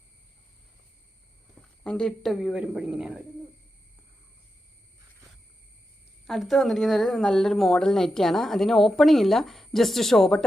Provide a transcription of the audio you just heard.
അതിന്റെ ഇട്ട വ്യൂ വരുമ്പോൾ ഇങ്ങനെയാണ് വരുന്നത്. അടുത്ത് വന്നിരിക്കുന്നത് നല്ലൊരു മോഡൽ നൈറ്റിയാണ്. അതിന് ഓപ്പണിംഗ് ഇല്ല, just show button.